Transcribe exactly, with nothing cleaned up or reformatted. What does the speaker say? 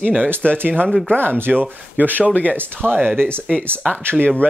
You know, it's thirteen hundred grams. Your, your shoulder gets tired. It's, it's actually a